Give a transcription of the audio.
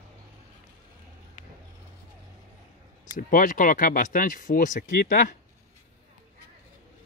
Você pode colocar bastante força aqui, tá?